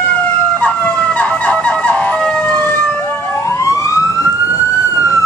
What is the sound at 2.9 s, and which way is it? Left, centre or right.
Emergency vehicle, left.